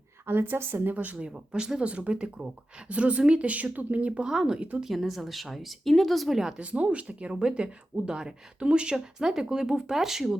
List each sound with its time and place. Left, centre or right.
0.3 s a woman's voice: right
0.9 s speech: right
1.2 s speech: centre
1.8 s speech: right
4.2 s speech: centre
4.8 s a woman's voice: centre
6.6 s speech: right
7.3 s speech: right
9.2 s speech: centre